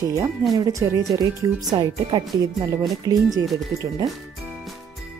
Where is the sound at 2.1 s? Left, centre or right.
Right.